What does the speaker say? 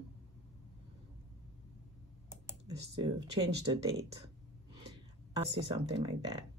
Let's do change the date. I see something like that.